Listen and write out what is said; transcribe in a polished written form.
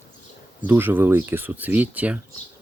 Дуже велике суцвіття.